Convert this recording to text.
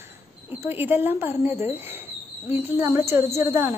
ഇപ്പോൾ ഇതെല്ലാം പറഞ്ഞത് വീട്ടിൽ നമ്മൾ ചെറുതാണ്.